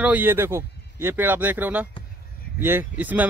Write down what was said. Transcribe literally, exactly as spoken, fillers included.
ये देखो, ये पेड़ आप देख रहे हो ना, ये इसमें।